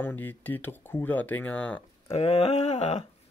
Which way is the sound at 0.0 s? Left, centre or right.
Left.